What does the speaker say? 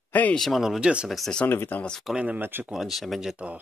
Hej, siemano ludzie, Sebek z tej strony, witam was w kolejnym meczyku, a dzisiaj będzie to